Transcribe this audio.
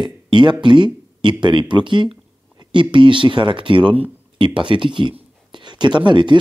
ή απλή ή περίπλοκη, ή ποίηση χαρακτήρων ή παθητική. Και τα μέλη της.